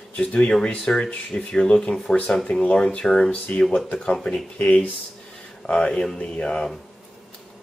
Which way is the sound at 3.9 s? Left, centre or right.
Left.